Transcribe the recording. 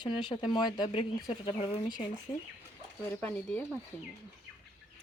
বেসনের সাথে ময়দা, বেকিং সোডাটা ভালোভাবে মিশিয়ে নিছি। এবারে পানি দিয়ে মাখিয়ে নেব।